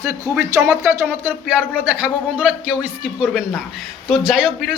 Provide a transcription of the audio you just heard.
খুবই চমৎকার চমৎকার পেয়ারগুলো দেখাবো বন্ধুরা, কেউ স্কিপ করবেন না। তো যাই হোক, ভিডিও।